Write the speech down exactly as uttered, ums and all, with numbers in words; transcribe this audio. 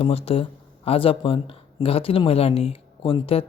समर्थ. आज आपण घरातील महिलांनी कोणत्या